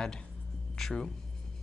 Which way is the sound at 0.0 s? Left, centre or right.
Centre.